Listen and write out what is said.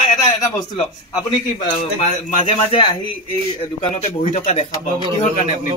এটা বস্তু লওক। আপুনি কি মাজে মাজে আহি এই দোকানতে বহি থকা দেখা পাওঁ, কিহৰ কাৰণে আপুনি?